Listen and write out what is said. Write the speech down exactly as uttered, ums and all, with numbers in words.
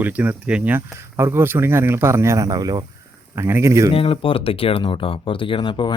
ജോലിക്ക് നിർത്തി കഴിഞ്ഞാൽ അവർക്ക് കുറച്ചുകൂടി കാര്യങ്ങൾ പറഞ്ഞു തരാനുണ്ടാവുമല്ലോ. അങ്ങനെയൊക്കെ എനിക്ക് തോന്നി. ഞങ്ങൾ പുറത്തേക്ക് കിടന്നു കേട്ടോ. പുറത്തേക്ക് കിടന്നപ്പോൾ.